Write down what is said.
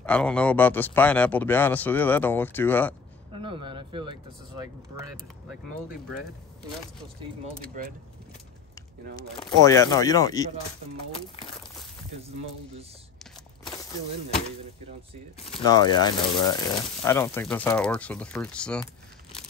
I don't know about this pineapple, to be honest with you. That don't look too hot. I don't know, man. I feel like this is like bread, like moldy bread. You're not supposed to eat moldy bread. You know, like... Oh, yeah, no, you don't eat... Cut off the mold, because the mold is still in there, even if you don't see it. No, yeah, I know that, yeah. I don't think that's how it works with the fruits, though.